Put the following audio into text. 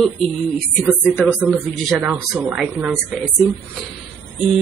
E se você tá gostando do vídeo, já dá o seu like, não esquece. E